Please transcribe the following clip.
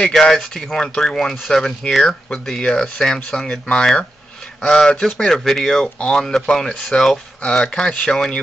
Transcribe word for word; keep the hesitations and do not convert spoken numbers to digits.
Hey guys, T Horn three one seven here with the uh, Samsung Admire. Uh, just made a video on the phone itself, uh, kind of showing you